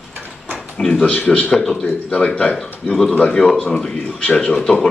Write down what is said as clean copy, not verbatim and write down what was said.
陣頭指揮をしっかり取っていただきたいということだけを、その時副社長と。